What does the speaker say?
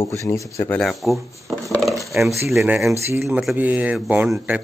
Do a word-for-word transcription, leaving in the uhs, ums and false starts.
वो कुछ नहीं, सबसे पहले आपको एम सी लेना है। एम सी मतलब ये बॉन्ड टाइप।